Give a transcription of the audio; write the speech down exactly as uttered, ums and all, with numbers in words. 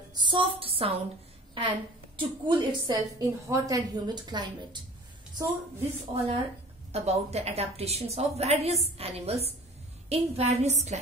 soft sound and to cool itself in hot and humid climate. So these all are about the adaptations of various animals in various climates.